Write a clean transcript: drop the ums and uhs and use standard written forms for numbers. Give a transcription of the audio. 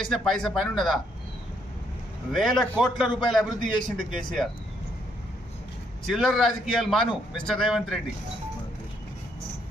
చేసిన పైసా పని ఉన్నదా? వేల కోట్ల రూపాయల అభివృద్ధి చేసిండు కేసీఆర్. చిల్లర రాజకీయాలు మాను మిస్టర్ రేవంత్ రెడ్డి.